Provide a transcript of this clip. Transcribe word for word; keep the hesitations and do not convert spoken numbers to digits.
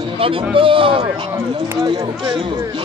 Papi,